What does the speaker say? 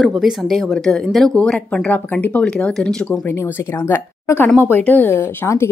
ரொம்பவே சந்தேகம் வருது. இந்த அளவுக்கு ஓவர் ஆக்ட் பண்றா, அப்ப கண்டிப்பா அவளுக்கு ஏதாவது தெரிஞ்சிருக்கும் அப்படின்னு யோசிக்கிறாங்க. அப்புறம் கண்ணம்மா போயிட்டு சாந்தி.